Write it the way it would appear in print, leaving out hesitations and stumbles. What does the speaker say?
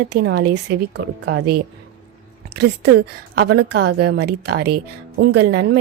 செவி கொடுக்காதே. கிறிஸ்து அவனுக்காக மரித்தாரே. உங்கள் நன்மை.